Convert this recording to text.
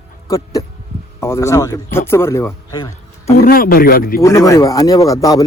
कट्ट आवाज. कसा आवाज येतोय? ठच्च भरले बा. आहे का नाही? पूर्ण भरीव अगदी. पूर्ण भरीव आहे. आणि हे बघा दाबले.